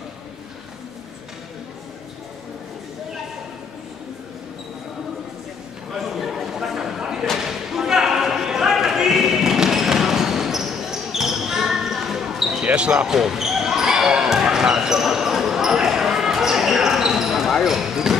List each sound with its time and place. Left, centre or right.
5.9 s a sound: centre
12.6 s speech: centre
13.1 s basketball bounce: centre